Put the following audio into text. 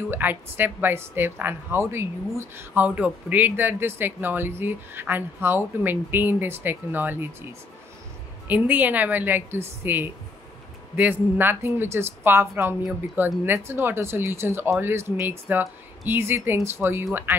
At step by steps and how to use, how to operate this technology and how to maintain these technologies. In the end, I would like to say there's nothing which is far from you, because Netson Water Solutions always makes the easy things for you.